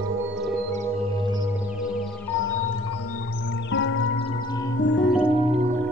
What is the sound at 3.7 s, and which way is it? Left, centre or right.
Music, left.